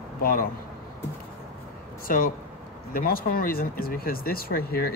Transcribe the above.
Bottle. So the most common reason is because this right here